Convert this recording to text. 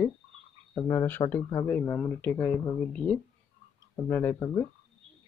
আপনারা সঠিকভাবে এই মেমোরি টিকা এইভাবে দিয়ে আপনারা এইভাবে।